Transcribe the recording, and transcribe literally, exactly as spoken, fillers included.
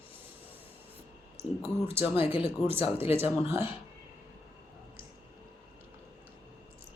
গুড় জমায় গেলে গুড় জাল দিলে যেমন হয়।